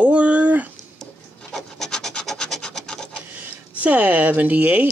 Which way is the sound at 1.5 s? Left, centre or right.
Centre.